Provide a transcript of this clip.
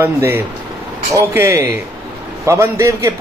देव। Okay, पवन देव के।